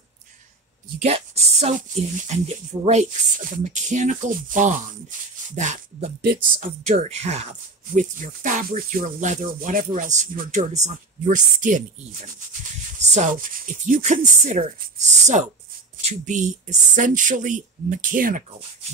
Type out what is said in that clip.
You get soap in and it breaks the mechanical bond that the bits of dirt have with your fabric, your leather, whatever else your dirt is on, your skin even. So if you consider soap to be essentially mechanical,